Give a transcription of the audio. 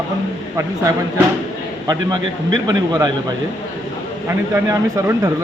आपण पाटील साहेबांच्या पाठीमागे खंबीरपणे उभं राहिलं पाहिजे आणि त्याने आम्ही सर्वांनी ठरवलं.